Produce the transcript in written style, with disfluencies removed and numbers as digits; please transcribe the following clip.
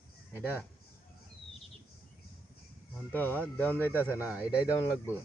এটা এখন তো দেওয়ান যাইতাছে না, এটাই দেওয়ান লাগবো।